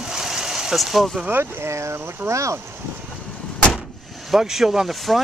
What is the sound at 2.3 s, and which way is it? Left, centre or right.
Speech, right.